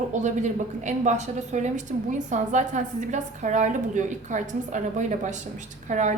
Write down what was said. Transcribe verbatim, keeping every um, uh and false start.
Olabilir. Bakın en başta da söylemiştim. Bu insan zaten sizi biraz kararlı buluyor. İlk kartımız arabayla başlamıştı. Kararlı.